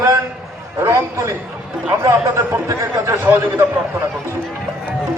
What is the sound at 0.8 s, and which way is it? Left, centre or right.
Speech, right.